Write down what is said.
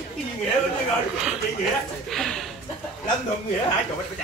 Cái gì nghĩa bên đây rồi? Gì nghĩa? Lâm Thuận Nghĩa hả? Trời.